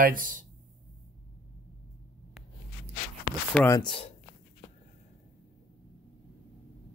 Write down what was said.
The front.